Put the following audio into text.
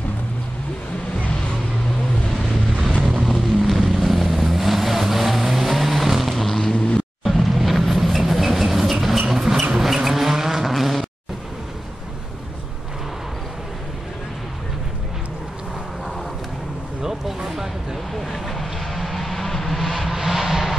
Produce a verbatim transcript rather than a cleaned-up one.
No, pull that back in time.